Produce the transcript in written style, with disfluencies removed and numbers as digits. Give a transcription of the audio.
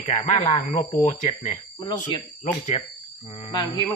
กะมาลางนัวปู 7 เนี่ย มันลง 7 ลง 7 บางทีมัน